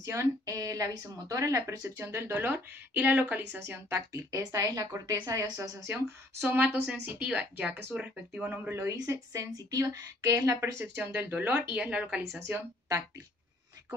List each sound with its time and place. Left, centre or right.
0.0 s a woman's voice: right
2.0 s speech: right
4.1 s a woman's voice: right
5.6 s a woman's voice: right
6.4 s speech: right
9.0 s a woman's voice: right
11.0 s speech: centre
12.2 s a woman's voice: right